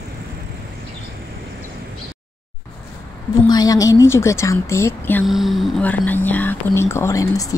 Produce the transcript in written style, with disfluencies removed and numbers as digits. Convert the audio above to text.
Bunga yang ini juga cantik, yang warnanya kuning ke orange.